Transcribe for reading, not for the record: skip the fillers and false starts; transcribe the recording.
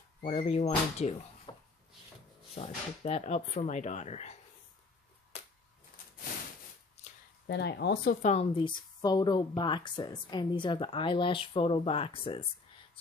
Whatever you want to do. So I picked that up for my daughter. Then I also found these photo boxes, and these are the eyelash photo boxes.